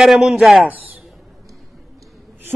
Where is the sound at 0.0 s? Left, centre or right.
Centre.